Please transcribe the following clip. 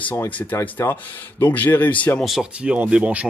etc., etc. Donc j'ai réussi à m'en sortir en débranchant.